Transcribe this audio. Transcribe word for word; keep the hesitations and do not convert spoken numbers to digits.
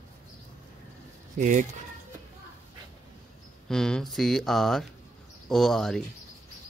एक। हम्म C R O R E.